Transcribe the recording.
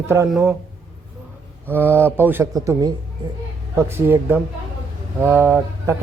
मित्रांनो, पाहू शकता तुम्ही, पक्षी एकदम टका.